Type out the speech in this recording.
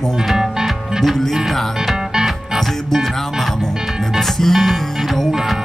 Morning, boogie late night. I said boogie now, mama, make me feel alright.